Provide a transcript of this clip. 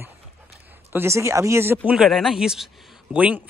तो जैसे कि अभी ये जैसे पुल कर रहा है ना, he is going.